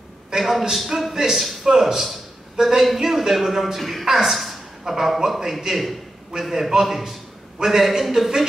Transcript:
They understood this first, that they knew they were going to be asked about what they did with their bodies, with their individual.